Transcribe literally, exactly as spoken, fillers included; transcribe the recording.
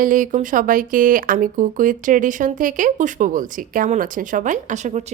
আলাইকুম সবাইকে, আমি cook with tradition থেকে পুষ্প বলছি। কেমন আছেন সবাই? আশা করছি।